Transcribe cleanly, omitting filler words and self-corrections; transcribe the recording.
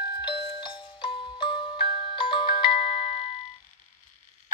(no speech)